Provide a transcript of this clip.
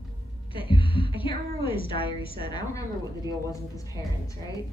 I can't remember what his diary said. I don't remember what the deal was with his parents, right?